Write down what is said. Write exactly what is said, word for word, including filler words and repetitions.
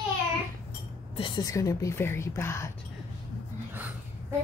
This is gonna be very bad.